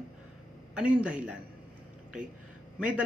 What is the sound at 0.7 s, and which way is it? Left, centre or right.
Speech, centre.